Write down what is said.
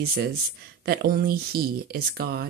That only He is God.